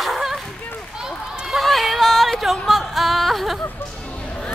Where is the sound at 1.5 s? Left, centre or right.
Centre.